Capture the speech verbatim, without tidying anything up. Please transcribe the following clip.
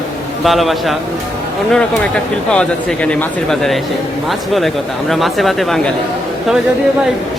ভালোবাসা, অন্যরকম একটা ফিল পাওয়া যাচ্ছে এখানে মাছের বাজারে এসে। মাছ বলে কথা, আমরা মাছে ভাতে বাঙালি। তবে যদিও ভাই।